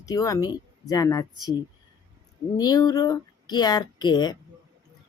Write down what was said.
আমি জানাচ্ছি। নিউরো কেয়ারকে।